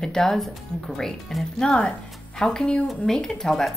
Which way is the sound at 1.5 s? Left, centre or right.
Centre.